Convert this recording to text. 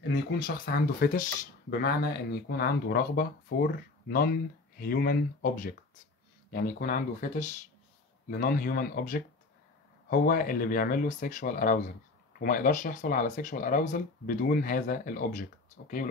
ان يكون شخص عنده fetish، بمعنى ان يكون عنده رغبة for non human object، يعني يكون عنده fetish ل non human object هو اللي بيعمل له sexual arousal، وما يقدرش يحصل على sexual arousal بدون هذا ال object، okay.